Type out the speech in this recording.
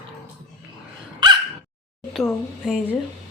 তো এই যে।